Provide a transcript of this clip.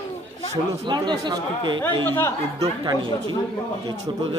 16-17 সাল থেকে এই উদ্যোগটা নিয়েছি যে ছোটদের।